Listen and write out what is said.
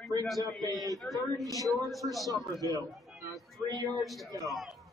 Brings up a third and short for Summerville. 3 yards to go.